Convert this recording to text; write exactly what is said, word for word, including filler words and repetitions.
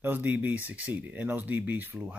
Those D Bs succeeded, and those D Bs flew high.